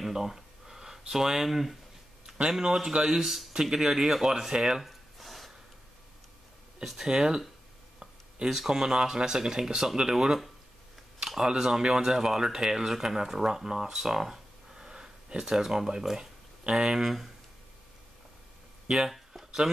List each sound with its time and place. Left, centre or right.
0.0 s a sound: centre
2.6 s speech: centre
4.8 s gasp: centre
6.8 s speech: centre
8.5 s speech: centre
19.0 s a sound: centre